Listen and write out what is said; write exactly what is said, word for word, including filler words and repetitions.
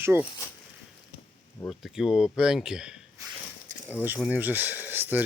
Ось такі опеньки, але ж вони вже старі.